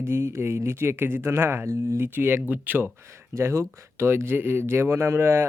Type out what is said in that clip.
এই লিচু 1 কেজি তো না, লিচু এক গুচ্ছ। যাই হোক, তো যেমন আমরা।